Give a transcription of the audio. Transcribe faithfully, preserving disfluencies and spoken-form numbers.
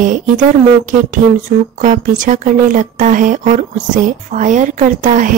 इधर मो के टीम जू का पीछा करने लगता है और उसे फायर करता है।